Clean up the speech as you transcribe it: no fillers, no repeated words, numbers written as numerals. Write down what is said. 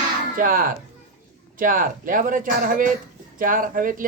4. 4 लिहा बरं. 4 हवेत, 4 हवेत.